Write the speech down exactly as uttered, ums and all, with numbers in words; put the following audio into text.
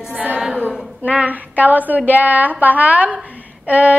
Bisa, Bu. Nah, kalau sudah paham, eh,